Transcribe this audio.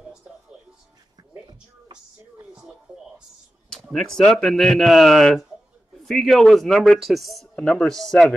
Next up, and then Figo was numbered to number 7.